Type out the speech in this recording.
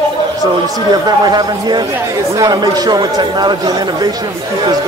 So you see the event we're having here? We want to make sure with technology and innovation, we keep this